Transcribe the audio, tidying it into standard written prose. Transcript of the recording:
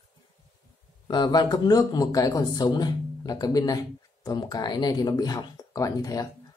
Và van cấp nước một cái còn sống này là cái bên này, và một cái này thì nó bị hỏng, các bạn nhìn thấy không?